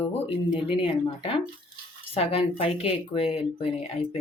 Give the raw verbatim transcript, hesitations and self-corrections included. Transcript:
ఇన్ని వెళ్ళినాయి అనమాట. సగానికి పైకే ఎక్కువ వెళ్ళిపోయినాయి, అయిపోయి.